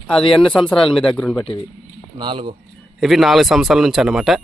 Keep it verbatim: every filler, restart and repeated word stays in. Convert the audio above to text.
అది ఎన్ని సంవత్సరాలు మీ దగ్గర బట్టి ఇవి? నాలుగు. ఇవి నాలుగు సంవత్సరాల నుంచి అన్నమాట.